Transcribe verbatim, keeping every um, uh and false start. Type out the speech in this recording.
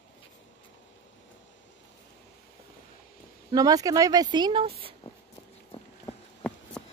Nomás que no hay vecinos.